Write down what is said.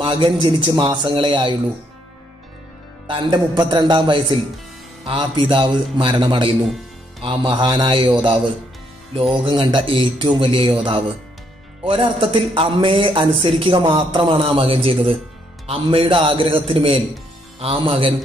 മകൻ ജനിച്ച് മാസങ്ങളെ ആയുള്ളൂ. തന്റെ 32-ാം വയസ്സിൽ ആ പിതാവ് മരണമടയുന്നു. ആ മഹാനായ യോദ്ധാവ്, ലോകം കണ്ട ഏറ്റവും വലിയ യോദ്ധാവ്. ഒരർത്ഥത്തിൽ അമ്മയെ അനുസരിക്കുക മാത്രമാണ് ആ മകൻ ചെയ്തത്. അമ്മയുടെ ആഗ്രഹത്തിന് മേൽ ആ മകൻ.